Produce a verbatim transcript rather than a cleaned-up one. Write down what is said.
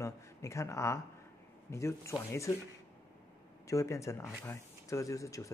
呢，你看 R，你就转一次，就会变成 R 派，这个就是九十。